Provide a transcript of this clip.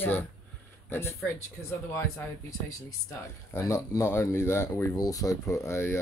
And the fridge, because otherwise I would be totally stuck. And not only that, we've also put a